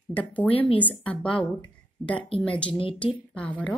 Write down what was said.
The poem is about the imaginative power.